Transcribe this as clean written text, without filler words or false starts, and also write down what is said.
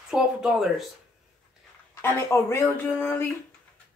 $12. And it originally